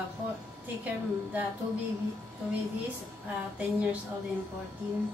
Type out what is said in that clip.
Take care the two babies, 10 years old and 14.